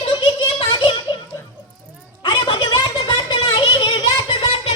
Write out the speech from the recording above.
चुकीची माझी. अरे भगव्यात जात नाही, हिरव्यात जात.